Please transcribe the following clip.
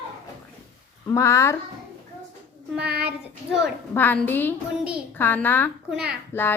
मार. मार, जोड. भांडी. कुंडी. खाना. खुणा.